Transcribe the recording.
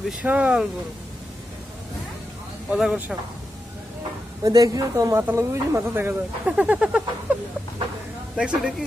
বিশাল বড় অজাগর সাপ। দেখিও তোমার মাথা লাগবে, যে মাথা দেখা যায়। দেখছো এটা কি?